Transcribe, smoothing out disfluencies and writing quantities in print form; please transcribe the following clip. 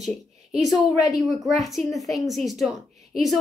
He's already regretting the things he's done. He's